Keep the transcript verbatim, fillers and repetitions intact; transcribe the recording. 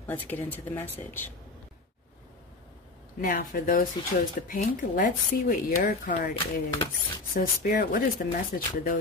Let's get into the message. Now, for those who chose the pink, let's see what your card is. So, Spirit, what is the message for those